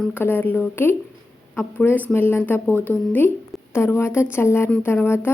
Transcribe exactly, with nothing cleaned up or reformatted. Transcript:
కలర్లోకి. అప్పుడే స్మెల్ అంతా పోతుంది. తర్వాత చల్లారిన తర్వాత.